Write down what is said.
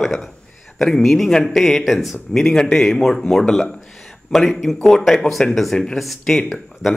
కదా. దానికి మీనింగ్ అంటే ఏ టెన్స్, మీనింగ్ అంటే ఏ మోడల్. మరి ఇంకో type of sentence ఏంటంటే స్టేట్. దాని.